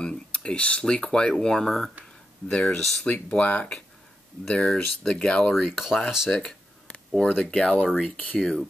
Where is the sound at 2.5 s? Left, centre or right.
Left.